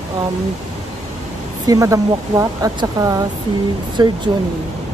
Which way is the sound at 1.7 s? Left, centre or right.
Centre.